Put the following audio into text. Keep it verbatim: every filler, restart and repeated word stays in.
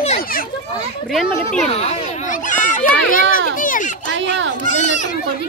Brian magetin. Ayo. Ayo, Brian datang kok.